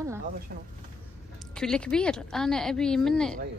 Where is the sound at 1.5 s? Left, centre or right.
Centre.